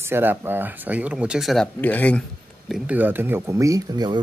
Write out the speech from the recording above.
Xe đạp sở hữu được một chiếc xe đạp địa hình đến từ thương hiệu của Mỹ, thương hiệu.